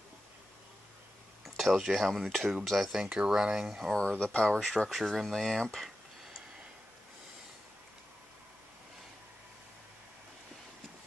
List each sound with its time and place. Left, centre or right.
1.4 s a sound: centre
1.9 s speech: centre
4.2 s speech: left
4.6 s speech: centre